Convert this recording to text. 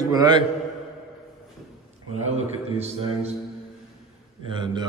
When I look at these things, and